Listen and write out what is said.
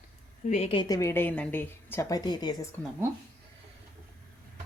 వేగైతే వేడయిందండి. చపాతీ అయితే వేసేసుకుందాము.